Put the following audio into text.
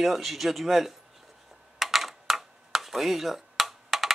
Là, j'ai déjà du mal. Vous voyez là.